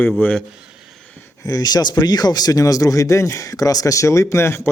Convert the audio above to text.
Зараз приїхав, сьогодні у нас другий день, краска ще липне.